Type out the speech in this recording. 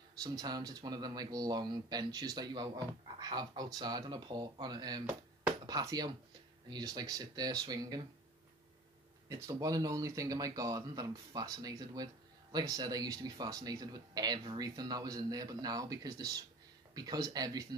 Sometimes it's one of them like long benches that you have outside on a patio, and you just like sit there swinging. It's the one and only thing in my garden that I'm fascinated with. Like I said, I used to be fascinated with everything that was in there, but now because everything